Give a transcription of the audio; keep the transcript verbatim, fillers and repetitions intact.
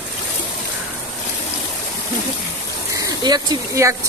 Jak ci, jak ci